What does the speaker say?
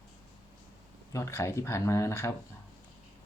ยอดขายที่ผ่านมานะครับ